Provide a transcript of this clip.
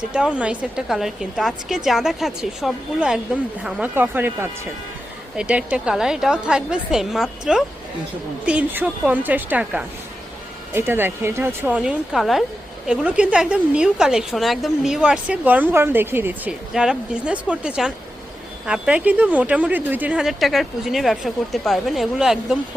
এটাও নাইস একটা কালার কিন্তু। আজকে যা দেখাচ্ছি সবগুলো একদম ধামাকা অফারে পাচ্ছেন। এটা একটা কালার, এটাও থাকবে সেম মাত্র 350 টাকা। এটা দেখেন, এটা হচ্ছে অনিয়ন কালার। এগুলো কিন্তু একদম নিউ কালেকশন, একদম নিউ আসছে, গরম গরম দেখিয়ে দিচ্ছি। যারা বিজনেস করতে চান আপনারা কিন্তু মোটামুটি 2-3 হাজার টাকার পুঁজি নিয়ে ব্যবসা করতে পারবেন। এগুলো একদম।